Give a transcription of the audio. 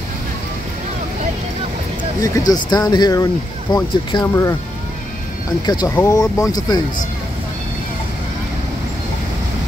You could just stand here and point your camera and catch a whole bunch of things.